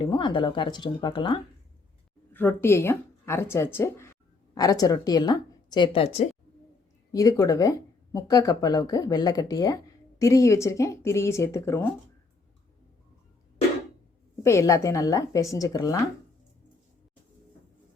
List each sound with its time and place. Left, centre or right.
0.0 s speech: centre
2.3 s speech: centre
14.4 s speech: centre